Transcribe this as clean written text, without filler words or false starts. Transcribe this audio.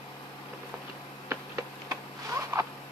(no speech)